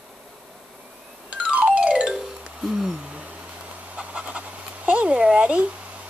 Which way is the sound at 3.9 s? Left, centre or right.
Right.